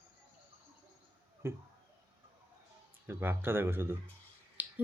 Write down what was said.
বাপটা দেখো শুধু।